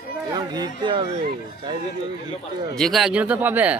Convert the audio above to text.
এরকম ঘিরতে হবে, চারিদিকে ঘিরতে হবে। যে কেউ একজন তো পাবে।